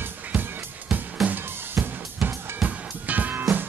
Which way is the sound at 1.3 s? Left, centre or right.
Right.